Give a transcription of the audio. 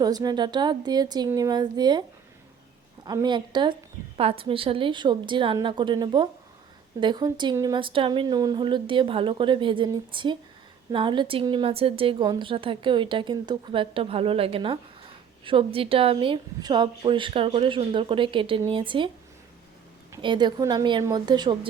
সজনে ডাঁটা দিয়ে চিংড়ি মাছ দিয়ে আমি একটা পাঁচমিশালি সবজি রান্না করে নেব। দেখুন, চিংড়ি মাছটা আমি নুন হলুদ দিয়ে ভালো করে ভেজে নিচ্ছি, নাহলে চিংড়ি মাছের যে গন্ধটা থাকে ওইটা কিন্তু খুব একটা ভালো লাগে না। সবজিটা আমি সব পরিষ্কার করে সুন্দর করে কেটে নিয়েছি। এ দেখুন, আমি এর মধ্যে সবজি।